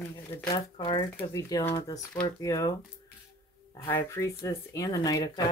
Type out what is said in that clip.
You got the Death card. Could be dealing with the Scorpio, the High Priestess, and the Knight of Cups.